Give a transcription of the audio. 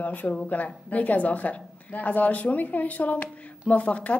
شروع بکنه، نه از آخر. از اول شروع می‌کنیم انشالله. ما فقط.